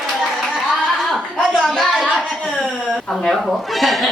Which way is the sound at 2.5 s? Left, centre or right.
Centre.